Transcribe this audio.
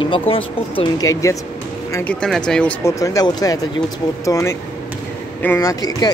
Akkor most spottoljunk egyet. Itt nem lehet olyan jó spottolni, de ott lehet egy jót spottolni. Én most már.